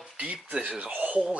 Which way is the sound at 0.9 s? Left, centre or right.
Right.